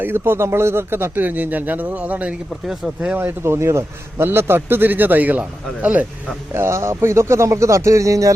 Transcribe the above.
ഇതിപ്പോൾ നമ്മൾ ഇതൊക്കെ നട്ട് കഴിഞ്ഞ് കഴിഞ്ഞാൽ അതാണ് എനിക്ക് പ്രത്യേക ശ്രദ്ധേയമായിട്ട് തോന്നിയത്, നല്ല തട്ട് തിരിഞ്ഞ തൈകളാണ് അല്ലേ? അപ്പോൾ ഇതൊക്കെ നമുക്ക് നട്ട് കഴിഞ്ഞ് കഴിഞ്ഞാൽ.